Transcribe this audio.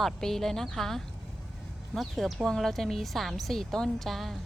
อดปีเลยนะคะ มะเขือพวงเราจะมี 3-4 ต้นจ้า